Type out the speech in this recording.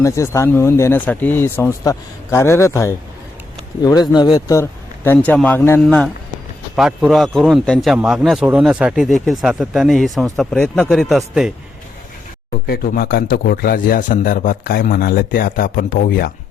मानाचे स्थान मिळवून देण्यासाठी ही संस्था कार्यरत आहे. एवढेच नव्हे तर त्यांच्या मागण्यांना पाठपुरावा करून त्यांच्या मागण्या सोडवण्यासाठी देखील सातत्याने ही संस्था प्रयत्न करीत असते. ॲडव्होकेट उमाकांत घोटराज या संदर्भात काय म्हणाले ते आता आपण पाहूया.